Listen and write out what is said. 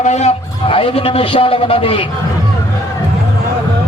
సమయం 5 నిమిషాలు ఉన్నది.